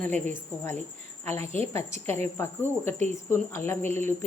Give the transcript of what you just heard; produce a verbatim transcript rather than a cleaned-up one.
వేసుకోవాలి. అలాగే పచ్చి కరివేపాకు, ఒక టీ స్పూన్ అల్లం వెల్లుల్లి.